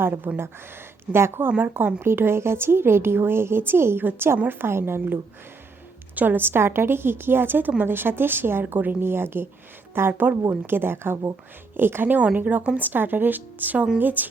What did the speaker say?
পারবো না। দেখো আমার কমপ্লিট হয়ে গেছি, রেডি হয়ে গেছি। এই হচ্ছে আমার ফাইনাল লুক। চলো স্টার্টারে কী কী আছে তোমাদের সাথে শেয়ার করে নিই আগে, তারপর বোনকে দেখাবো। এখানে অনেক রকম স্টার্টারের সঙ্গে।